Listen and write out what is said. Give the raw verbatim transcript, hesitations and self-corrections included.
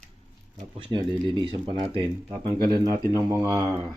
Tapos niya, lilinisan pa natin. Tatanggalan natin ng mga